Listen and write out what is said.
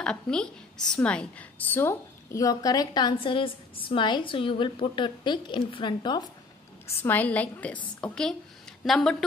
Apni smile. So your correct answer is smile. So you will put a tick in front of smile like this. Okay. Number 2.